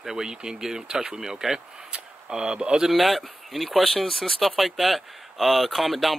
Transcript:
That way you can get in touch with me, okay? But other than that, any questions and stuff like that, comment down.